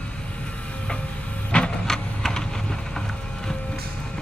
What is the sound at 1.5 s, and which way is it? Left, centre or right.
Vehicle, left.